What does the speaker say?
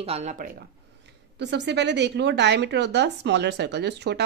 निकालना पड़ेगा। तो सबसे पहले देख लो diameter of the smaller circle, जो छोटा।